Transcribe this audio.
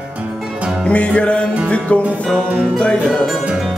Imigrante com fronteira.